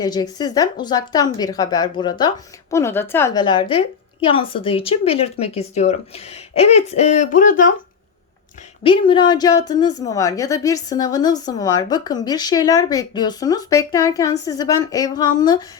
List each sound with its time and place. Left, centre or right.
0.0 s speech: centre
8.8 s speech: centre